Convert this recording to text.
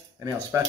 And our special